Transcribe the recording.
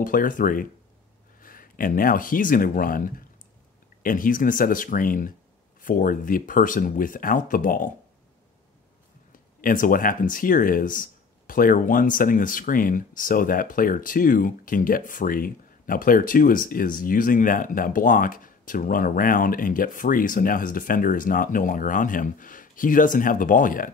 To player three, and now he's going to run and he's going to set a screen for the person without the ball. And so what happens here is player one setting the screen so that player two can get free. Now player two is using that block to run around and get free. So now his defender is no longer on him. He doesn't have the ball yet.